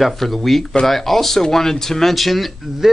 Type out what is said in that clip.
Stuff for the week, but I also wanted to mention this.